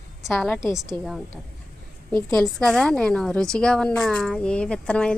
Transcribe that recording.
చాలా టేస్టీగా ఉంటుంది. మీకు తెలుసు కదా, నేను రుచిగా ఉన్న ఏ విత్తనమైనా.